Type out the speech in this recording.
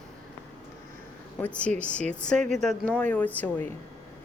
Оці всі. Це від одної оцієї.